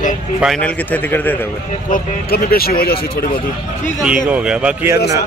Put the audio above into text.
Final कितने तक दे दोगे? कमी पेशी हो जासी थोड़ी बहुत। ठीक हो गया। बाकी यार।